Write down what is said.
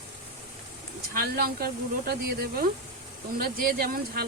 ঝাল লঙ্কার গুঁড়োটা দিয়ে দেবো। তোমরা যে যেমন ঝাল।